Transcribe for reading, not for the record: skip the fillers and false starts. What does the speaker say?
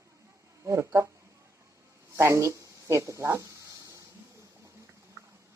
1 cup தண்ணி சேர்த்துக்கலாம்.